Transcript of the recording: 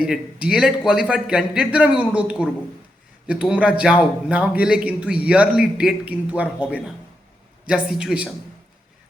D.El.Ed qualified ক্যান্ডিডেটদের আমি অনুরোধ করব যে তোমরা যাও, না গেলে কিন্তু ইয়ারলি টেট কিন্তু আর হবে না, যা সিচুয়েশান।